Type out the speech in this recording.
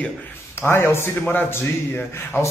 Ai, auxílio moradia,